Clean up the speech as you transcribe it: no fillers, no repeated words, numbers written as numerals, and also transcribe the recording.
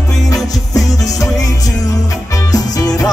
Hoping that you feel this way too. Said.